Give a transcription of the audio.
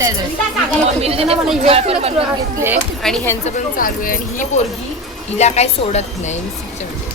मम्मीने तिथे फुटबॉल पण बनवून घेतले आणि ह्यांचं पण चालू आहे. आणि ही पोरगी हिला काही सोडत नाही नुसती तिच्यामध्ये.